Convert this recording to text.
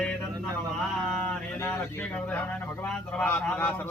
భగవాన్.